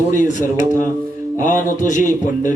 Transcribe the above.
सर्वथा आन तुझी पंढरी.